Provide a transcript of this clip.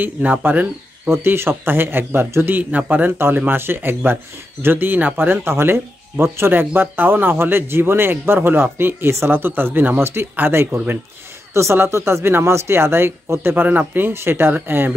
না পারেন প্রতি সপ্তাহে একবার, যদি না পারেন তাহলে মাসে একবার, যদি না পারেন তাহলে বছর একবার, তাও না হলে জীবনে একবার হলেও আপনি এই সালাতু তাসবিহ নামাজটি আদায় করবেন। তো সালাতু তাসবিহ নামাজটি আদায় করতে পারেন আপনি, সেটার।